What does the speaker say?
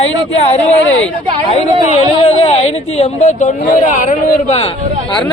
560, 570, 580, 90, 600 ரூபாய்.